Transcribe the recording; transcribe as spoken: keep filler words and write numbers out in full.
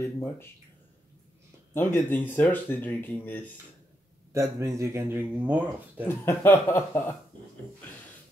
Much. I'm getting thirsty drinking this. That means you can drink more of them.